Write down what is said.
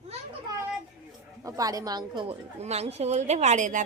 ও পারে মাংস বলতে পারে।